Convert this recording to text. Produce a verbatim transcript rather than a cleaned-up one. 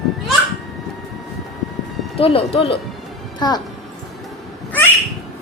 তোলো তোলো, থাক।